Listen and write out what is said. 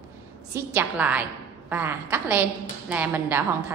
Siết chặt lại và cắt lên là mình đã hoàn thành.